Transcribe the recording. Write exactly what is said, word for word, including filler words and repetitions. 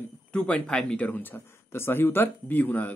Two point five metre हुन्छ। त सही उत्तर बी हुन।